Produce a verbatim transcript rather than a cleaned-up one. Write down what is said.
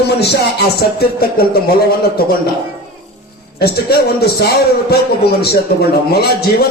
ಮನುಷ್ಯ ಆ ಸತ್ತಿರ್ತಕ್ಕಂಥ ಮೊಲವನ್ನ ತಗೊಂಡ. ಎಷ್ಟಕ್ಕೆ? ಒಂದು ಸಾವಿರ ರೂಪಾಯಿ ಒಬ್ಬ ಮನುಷ್ಯ ತಗೊಂಡ. ಮೊಲ ಜೀವನ.